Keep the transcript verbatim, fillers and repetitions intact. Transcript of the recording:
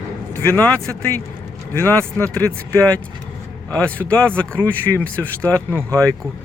дванадцять, дванадцять на тридцять п'ять, а сюди закручуємося в штатну гайку.